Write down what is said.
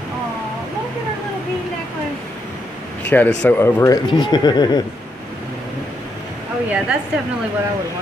Oh, look at her little bead necklace. Cat is so over it. Oh yeah, that's definitely what I would want.